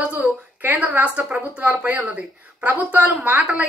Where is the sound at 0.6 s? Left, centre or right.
Right.